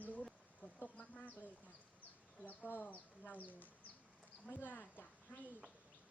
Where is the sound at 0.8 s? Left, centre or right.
Left.